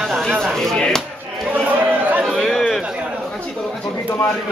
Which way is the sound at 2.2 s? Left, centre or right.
Centre.